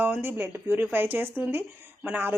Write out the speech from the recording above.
ఉంది, blood purify చేస్తుంది, మన ఆరోగ్య.